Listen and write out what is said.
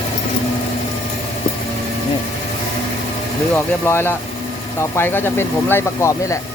นี่ รื้อออกเรียบร้อยแล้ว ต่อไปก็จะเป็นผมไล่ประกอบนี่แหละ